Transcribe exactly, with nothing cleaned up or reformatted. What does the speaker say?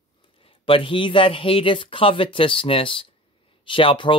But he that hateth covetousness shall prolong.